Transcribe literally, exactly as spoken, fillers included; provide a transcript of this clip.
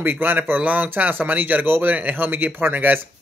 Be grinding for a long time, so I'm gonna need y'all to go over there and help me get partner, guys.